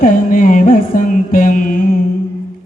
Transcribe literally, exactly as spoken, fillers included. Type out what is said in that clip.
వసంతం.